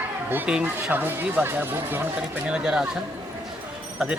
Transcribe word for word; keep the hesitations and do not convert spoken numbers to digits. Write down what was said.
Voting সামগ্রী বা যারা ভোট গ্রহণকারী প্যানেলে যারা আছেন তাদের।